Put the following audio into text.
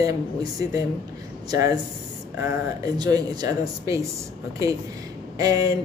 We see them just enjoying each other's space, okay? And